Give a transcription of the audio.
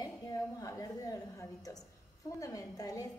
Y hoy vamos a hablar de uno de los hábitos fundamentales.